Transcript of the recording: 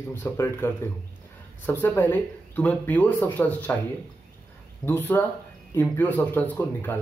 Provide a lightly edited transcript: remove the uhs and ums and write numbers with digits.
तुम सेपरेट करते हो। सबसे पहले तुम्हें प्योर सब्सटेंस चाहिए, दूसरा इम्प्योर सब्सटेंस को निकालना।